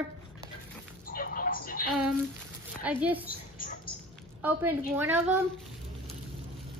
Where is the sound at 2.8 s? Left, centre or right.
Centre.